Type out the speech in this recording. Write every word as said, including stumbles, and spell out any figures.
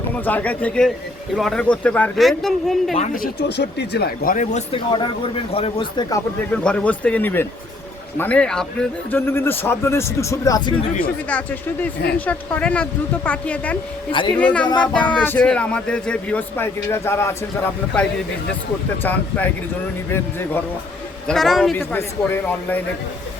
কোনো জায়গায় থেকে এগুলো অর্ডার করতে পারবেন। একদম হোম ডেলিভারি। বাংলাদেশের চৌষট্টি জেলায় ঘরে বসে থেকে অর্ডার করবেন, ঘরে বসে থেকে কাপড় দেখবেন, ঘরে বসে থেকে নেবেন। মানে আপনাদের জন্য কিন্তু সব ধরনের সুযোগ সুবিধা আছে কিন্তু viewers। সুযোগ সুবিধা আছে, শুধু স্ক্রিনশট করেন আর দ্রুত পাঠিয়ে দেন। স্ক্রিনে আর এগুলো যারা নাম্বার দেওয়া আছে। বাংলাদেশের আমাদের যে ভিউয়ার্স পাইকারিরা যারা আছেন, যারা আপনার পাইকারি বিজনেস করতে চান, পাইকারির জন্য নেবেন, যে ঘরোয়া যারা ঘরোয়া তারাও নিতে বিজনেস করেন অনলাইনে।